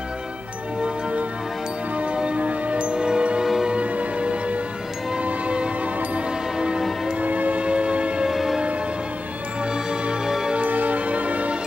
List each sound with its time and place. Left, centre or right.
0.7 s music: right
2.1 s a sound: right
3.0 s music: centre
3.6 s music: right
5.2 s train: right
7.2 s music: right
8.3 s a sound: centre
9.8 s music: centre
10.5 s music: right